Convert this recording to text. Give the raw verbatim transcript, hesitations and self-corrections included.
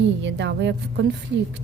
Да, ви як в конфлікті.